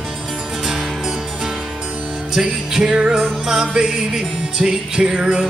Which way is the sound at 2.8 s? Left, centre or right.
Right.